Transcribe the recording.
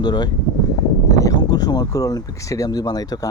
হয়। তাহলে এখনকার সময় অলিম্পিক স্টেডিয়াম যদি বানাইতো।